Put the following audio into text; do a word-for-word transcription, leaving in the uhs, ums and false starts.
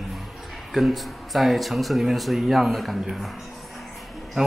跟在城市里面是一样的感觉。那。